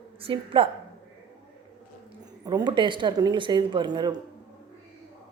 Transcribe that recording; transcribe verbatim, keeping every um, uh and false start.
சிம்பிளாக ரொம்ப டேஸ்ட்டாக இருக்கும். நீங்களும் செய்து பாருங்கள்.